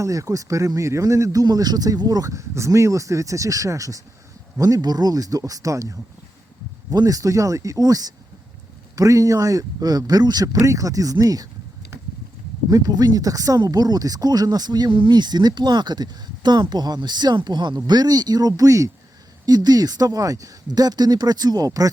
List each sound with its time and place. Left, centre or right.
0.0 s speech: right
12.7 s speech: right